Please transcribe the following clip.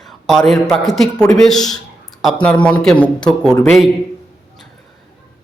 আর এর প্রাকৃতিক পরিবেশ আপনার মনকে মুগ্ধ করবেই।